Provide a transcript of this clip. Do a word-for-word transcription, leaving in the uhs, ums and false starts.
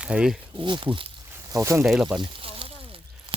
ไผโอ้พุ่นเขาทางใดล่ะบัดนี้ เขามาทางนี้